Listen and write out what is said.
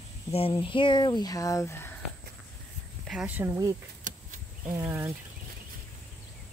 Then here we have Passion Week and